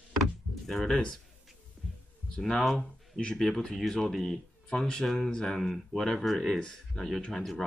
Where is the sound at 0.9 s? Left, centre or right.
Left.